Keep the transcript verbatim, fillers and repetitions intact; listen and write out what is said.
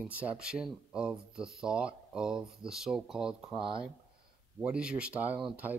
Inception of the thought of the so-called crime? What is your style and type?